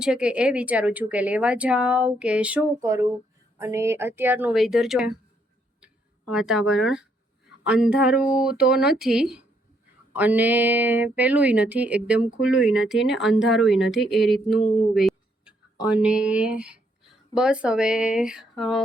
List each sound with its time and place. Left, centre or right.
0.0 s speech: centre
6.3 s speech: centre
14.4 s speech: left
14.9 s speech: centre